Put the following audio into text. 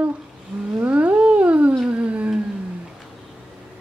Ooh.